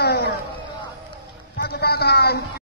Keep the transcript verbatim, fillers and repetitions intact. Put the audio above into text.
पग बाधा।